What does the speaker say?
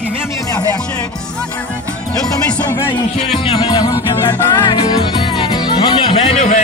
Vem, amiga, minha véia, chega. Eu também sou um velhinho, chega, minha véia, vamos quebrar. Vamos, minha véia, meu velho.